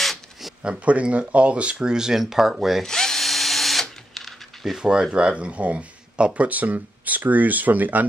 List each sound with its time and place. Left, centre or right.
0.0 s a sound: centre
0.8 s speech: right; by 2.8 s centre
2.8 s drill: centre
4.1 s typing: centre
4.7 s speech: centre; by 8.1 s right